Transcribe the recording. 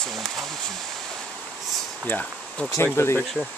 So intelligent. Yeah. Looks like the picture.